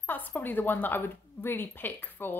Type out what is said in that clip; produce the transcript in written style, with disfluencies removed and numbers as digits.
That's probably the one that I would really pick for